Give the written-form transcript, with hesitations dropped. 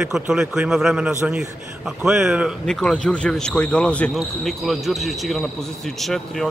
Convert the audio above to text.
Toliko ima vremena za njih. A ko je Nikola Đurđević koji dolazi? Nikola Đurđević igra na poziciji 4, on